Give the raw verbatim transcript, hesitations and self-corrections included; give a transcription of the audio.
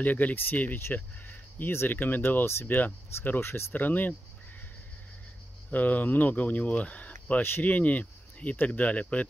Олега Алексеевича и зарекомендовал себя с хорошей стороны. Много у него поощрений и так далее. Поэтому